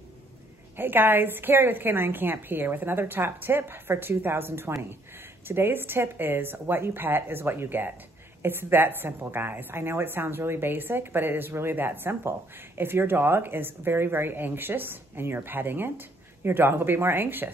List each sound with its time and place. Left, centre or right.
0.7 s a woman's voice: right